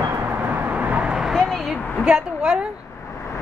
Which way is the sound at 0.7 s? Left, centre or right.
Centre.